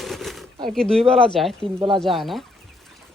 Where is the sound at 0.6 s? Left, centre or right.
Centre.